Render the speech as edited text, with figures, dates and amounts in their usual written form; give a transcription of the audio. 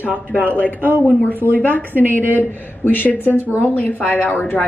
Talked about like, oh, when we're fully vaccinated, we should, since we're only a 5-hour drive